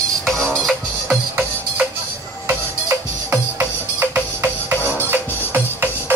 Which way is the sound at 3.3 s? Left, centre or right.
Right.